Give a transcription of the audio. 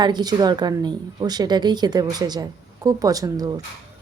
আর কিছু দরকার নেই, ও সেটাকেই খেতে বসে যায়, খুব পছন্দ ওর।